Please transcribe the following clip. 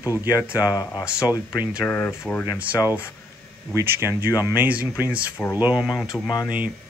People get a solid printer for themselves, which can do amazing prints for low amount of money.